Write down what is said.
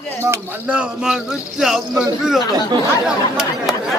அம்மா, அம்மா, 150 பேர் வரும்.